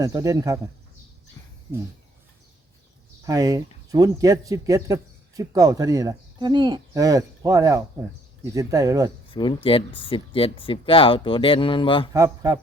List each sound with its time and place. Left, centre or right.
0.0 s speech: centre
3.2 s speech: centre
9.3 s speech: left
12.1 s speech: centre